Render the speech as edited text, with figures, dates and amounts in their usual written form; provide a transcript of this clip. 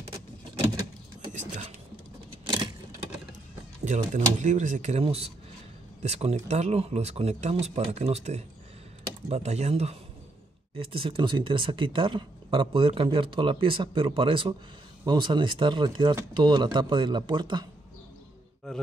Ahí está. Ya lo tenemos libre. Si queremos desconectarlo, lo desconectamos para que no esté batallando. Este es el que nos interesa quitar para poder cambiar toda la pieza, pero para eso vamos a necesitar retirar toda la tapa de la puerta. Para